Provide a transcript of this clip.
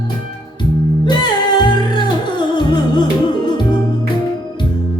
외로운.